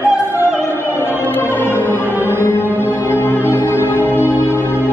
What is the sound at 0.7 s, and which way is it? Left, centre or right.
Opera, left.